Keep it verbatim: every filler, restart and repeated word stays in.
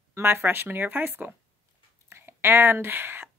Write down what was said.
my freshman year of high school. And